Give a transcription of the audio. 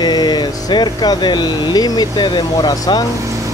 Cerca del límite de Morazán.